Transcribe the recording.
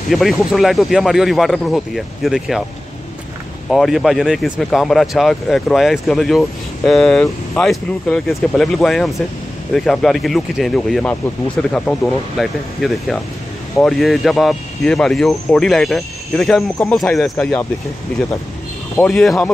ये बड़ी खूबसूरत लाइट होती है हमारी और ये वाटर प्रूफ होती है, ये देखें आप। और ये भाई ने एक इसमें काम बड़ा अच्छा करवाया है, इसके अंदर जो ice blue colour के इसके बल्ब लगवाए हैं हमसे। देखिए आप, गाड़ी की लुक ही चेंज हो गई है। मैं आपको दूर से दिखाता हूँ दोनों लाइटें, ये देखें आप। और ये जब आप, ये हमारी जो ऑडी लाइट है, ये देखिए आप, मुकम्मल साइज़ है इसका, ये आप देखें नीचे तक। और ये हम